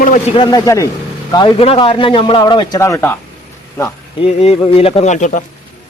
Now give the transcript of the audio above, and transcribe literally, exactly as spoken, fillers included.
നമ്മൾ വെച്ചിക്കണ എന്താ വെച്ചാലേ, കഴുകണ കാരണം നമ്മൾ അവിടെ വെച്ചതാണ് കേട്ടാ. ആ ഈ ഈ ഇതിലൊക്കെ ഒന്ന് കാണിച്ചോട്ടാ.